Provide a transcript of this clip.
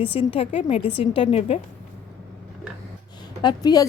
Medicine থাকে, মেডিসিনটা নেবে। আর প্রিয়া।